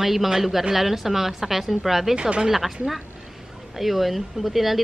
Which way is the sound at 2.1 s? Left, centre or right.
Right.